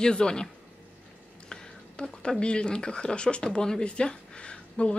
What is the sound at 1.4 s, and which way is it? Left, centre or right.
Whispering, left.